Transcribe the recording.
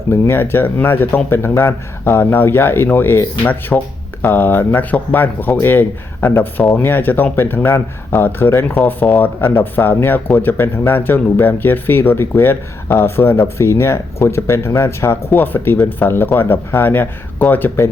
หนึ่งเนี่ยน่าจะต้องเป็นทางด้าน นายะอิโนเอะนักชกบ้านของเขาเอง อันดับ2เนี่ยจะต้องเป็นทางด้านเทอร์เรนครอฟอร์ด อันดับ3เนี่ยควรจะเป็นทางด้านเจ้าหนูแบมเจสซี่โรดริเกซส่วนอันดับ4เนี่ยควรจะเป็นทางด้านชาคัวสตีเวนสัน แล้วก็อันดับ5เนี่ยก็จะเป็น